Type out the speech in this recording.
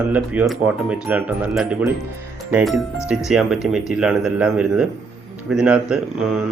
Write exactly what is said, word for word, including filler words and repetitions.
നല്ല pure cotton മെറ്റീരിയലാണ് കേട്ടോ. നല്ല അടിപൊളി നൈറ്റി സ്റ്റിച്ച് ചെയ്യാൻ പറ്റിയ മെറ്റീരിയലാണ് ഇതെല്ലാം വരുന്നത്. അപ്പോൾ ഇതിനകത്ത്.